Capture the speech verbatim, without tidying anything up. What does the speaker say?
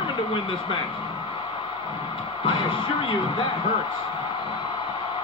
To win this match. I assure you that hurts.